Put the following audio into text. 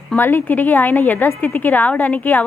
మళ్ళీ తిరిగి ఆయన యథాస్థితికి రావడానికి.